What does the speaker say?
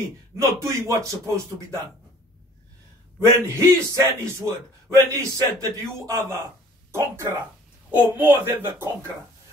Not doing what's supposed to be done. When he sent his word, when he said that you are the conqueror or more than the conqueror.